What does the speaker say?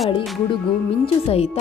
ಗಾಳಿ, ಗುಡುಗು, ಮಿಂಚು ಸಹಿತ.